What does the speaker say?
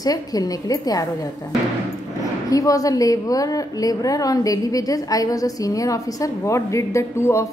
से खेलने के लिए तैयार हो जाता है। He was a labourer on daily wages. I was a senior officer. What did the two of